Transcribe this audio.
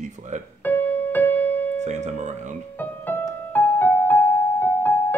B flat. Second time around.